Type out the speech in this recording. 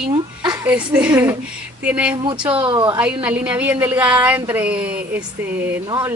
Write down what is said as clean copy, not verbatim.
Tienes mucho, hay una línea bien delgada entre, ¿no?